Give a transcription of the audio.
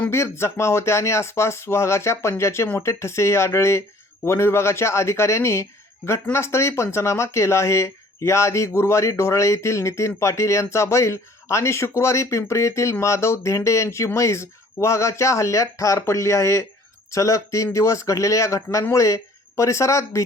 गंभीर जखमा होत्या आणि आसपास वाघाच्या पंजाचे मोठे ठसेही आढळले. वन विभागाच्या अधिकाऱ्यांनी घटनास्थळी पंचनामा केला आहे. याआधी गुरुवारी ढोराळे येथील नितीन पाटील यांचा बैल आणि शुक्रवारी पिंपरी येथील माधव धेंडे यांची म्हैस वाघाच्या हल्ल्यात ठार पडली आहे. सलग 3 दिवस घडलेल्या या घटनांमुळे परिसरात.